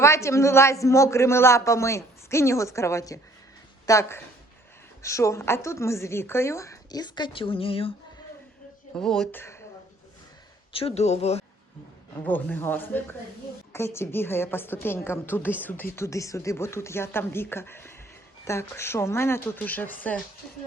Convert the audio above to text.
Кроваті не лазь мокрими лапами. Скинь його з кроваті. Так, що? А тут ми з Вікою і з Катюнею. Вот. Чудово. Вогнегасник. Кеті бігає по ступенькам туди-сюди, туди-сюди, бо тут я, там Віка. Так, що, в мене тут уже все.